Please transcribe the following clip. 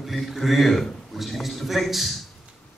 Complete career, which he needs to fix.